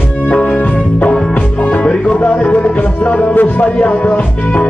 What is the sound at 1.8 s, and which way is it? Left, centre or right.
Music, left.